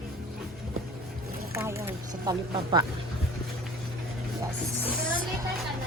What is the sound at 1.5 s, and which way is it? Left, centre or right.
Speech, centre.